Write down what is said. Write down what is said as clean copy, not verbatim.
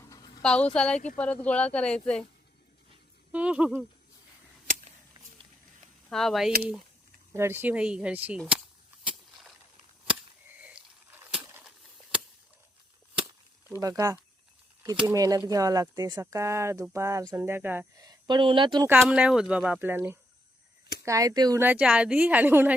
पाऊस आला की परत गोळा करायचंय. हा बाई, घडशी भाई घडशी. बघा किती मेहनत घ्यावं लागते, सकाळ, दुपार, संध्याकाळ. पण उन्हातून काम नाही होत बाबा आपल्याने. काय ते उन्हाच्या आधी आणि उन्हा.